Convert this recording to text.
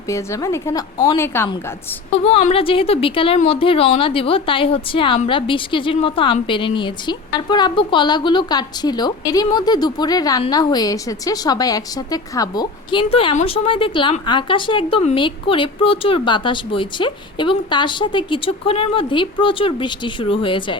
পেয়ে যাবেন। এখানে অনেক আম গাছ। তবুও আমরা যেহেতু বিকালের মধ্যে রওনা দিব, তাই হচ্ছে আমরা 20 কেজির মতো আম পেড়ে নিয়েছি। তারপর আব্বু কলাগুলো কাটছিল। এরই মধ্যে দুপুরে রান্না হয়ে এসেছে, সবাই একসাথে খাবো। কিন্তু এমন সময় দেখলাম আকাশে একদম মেঘ করে প্রচুর বাতাস বইছে এবং তার সাথে কিছুক্ষণের মধ্যেই প্রচুর বৃষ্টি শুরু হয়ে যায়।